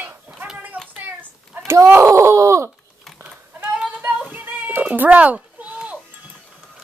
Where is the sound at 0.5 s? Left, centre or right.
Right.